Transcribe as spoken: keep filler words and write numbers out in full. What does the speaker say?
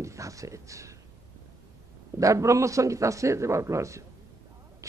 Samhita says. That Brahma Samhita says about Lord Shiva.